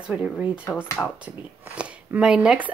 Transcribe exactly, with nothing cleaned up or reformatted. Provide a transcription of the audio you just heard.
That's what it retails out to be. My next